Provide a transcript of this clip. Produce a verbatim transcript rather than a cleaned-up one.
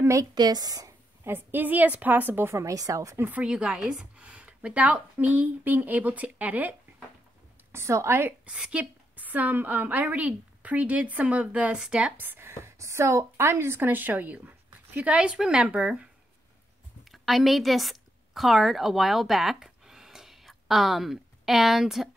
Make this as easy as possible for myself and for you guys without me being able to edit. So I skip some, um, I already pre-did some of the steps. So I'm just gonna show you. If you guys remember, I made this card a while back, um, and